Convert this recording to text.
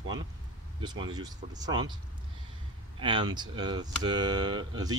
One. This one is used for the front, and the